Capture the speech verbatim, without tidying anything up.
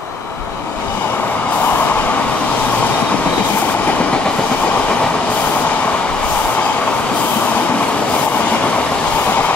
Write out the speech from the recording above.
(no speech)